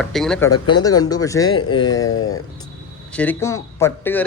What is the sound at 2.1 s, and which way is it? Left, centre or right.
Speech, left.